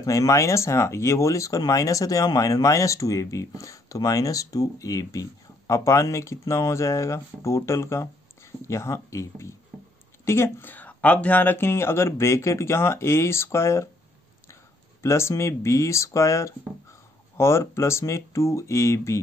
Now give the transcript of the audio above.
रखना है, माइनस है, हाँ ये whole square minus है तो यहाँ minus minus 2ab, तो माइनस 2ab अपान में कितना हो जाएगा टोटल का, यहाँ ab। ठीक है, अब ध्यान रखेंगे अगर ब्रैकेट यहाँ ए स्क्वायर प्लस में बी स्क्वायर और प्लस में 2ab।